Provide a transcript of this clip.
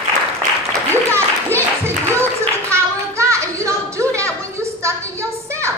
You got to get to you to the power of God, and you don't do that when you're stuck in yourself.